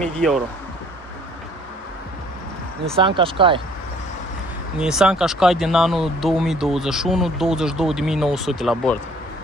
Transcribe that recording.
De euro. Nissan Qashqai. Nissan Qashqai din anul 2021, 22.900 la bord.